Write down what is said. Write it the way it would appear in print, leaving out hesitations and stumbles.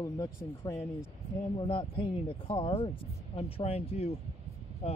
Nooks and crannies. And we're not painting a car. I'm trying to